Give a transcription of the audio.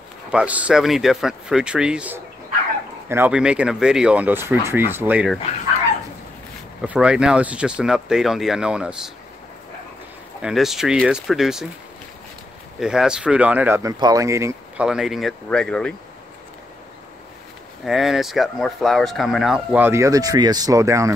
About 70 different fruit trees, and I'll be making a video on those fruit trees later. But for right now, this is just an update on the Annonas. And this tree is producing. It has fruit on it. I've been pollinating it regularly. And it's got more flowers coming out while the other tree has slowed down.